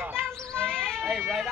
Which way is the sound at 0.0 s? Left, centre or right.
Right.